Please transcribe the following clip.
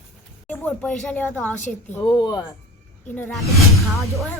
એ બોલ, પૈસા લેવા તો આવશે જ તે. હોવે. એને રાતે ખાવા જો.